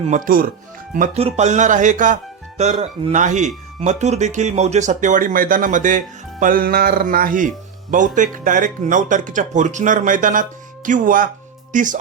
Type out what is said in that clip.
मथुर. मथुर पळणार आहे का? तर नाही. मथुर देखील मौजे सत्तेवाडी मैदानामध्ये पळणार नाही. बहुतेक डायरेक्ट 9 तारखेच्या फॉर्च्युनर मैदानात किंवा 30.